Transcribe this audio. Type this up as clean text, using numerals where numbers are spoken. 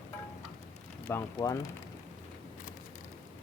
Bank 1.